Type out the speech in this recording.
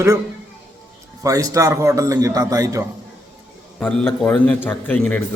ഒരു 5 സ്റ്റാർ ഹോട്ടലിലും കിട്ടാത്ത ഐറ്റമാണ്. നല്ല കുഴഞ്ഞ ചക്ക ഇങ്ങനെ എടുക്കുക.